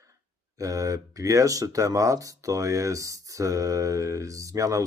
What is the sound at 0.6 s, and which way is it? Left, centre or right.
Speech, right.